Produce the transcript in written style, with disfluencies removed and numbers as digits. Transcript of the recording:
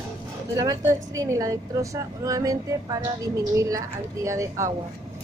La maltodextrina y la dextrosa nuevamente para disminuir la actividad de agua.